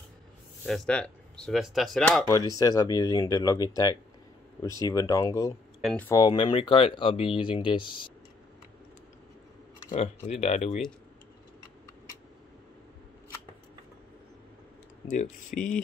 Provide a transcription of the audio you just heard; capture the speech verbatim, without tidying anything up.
That's that. So let's test it out. For this test, I'll be using the Logitech receiver dongle. And for memory card, I'll be using this. Huh, is it the other way? The fee.